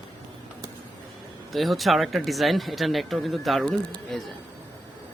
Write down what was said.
তো এই হচ্ছে আর একটা ডিজাইন, এটার নেকটাও কিন্তু দারুণ। এই যে।